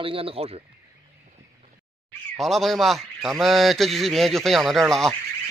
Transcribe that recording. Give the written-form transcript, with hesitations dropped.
了应该能好使。好了，朋友们，咱们这期视频就分享到这儿了啊。